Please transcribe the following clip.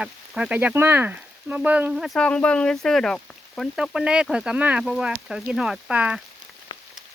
ข่อยก็อยากมาเบิงมาซองเบิงซื่อๆดอกฝนตกปานใดข่อยก็มาเพราะว่าข่อยกินหอดปลา